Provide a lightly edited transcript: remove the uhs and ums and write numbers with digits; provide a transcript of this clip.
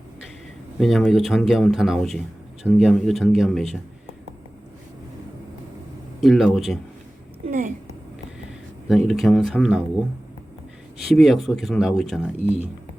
왜냐면 이거 전개하면 다 나오지. 전개하면, 이거 전개하면 몇이야? 1 나오지. 네. 그다음 이렇게 하면 3 나오고 10의 약수가 계속 나오고 있잖아. 2.